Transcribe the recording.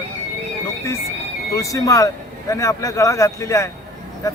नुकतीच तुळशी माळ त्यांनी आपल्या गळा घातलेली आहे. त्या.